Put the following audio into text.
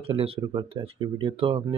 चलिए शुरू करते हैं आज की वीडियो। तो हमने।